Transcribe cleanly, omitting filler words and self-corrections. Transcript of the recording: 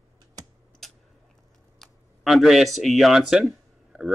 Andreas Johnsson.